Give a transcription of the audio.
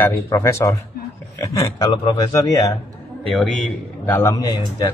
Cari profesor. Kalau profesor ya teori dalamnya yang dicari.